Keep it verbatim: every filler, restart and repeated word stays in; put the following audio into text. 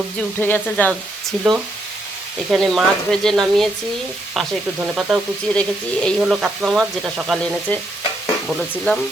সবজি উঠে গেছে যা ছিল। এখানে মাছ ভেজে নামিয়েছি, পাশে একটু ধনেপাতাও কুচিয়ে রেখেছি। এই হলো কাতলা মাছ, যেটা সকালে এনেছে বলেছিলাম।